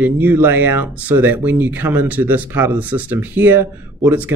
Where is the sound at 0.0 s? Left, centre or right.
Right.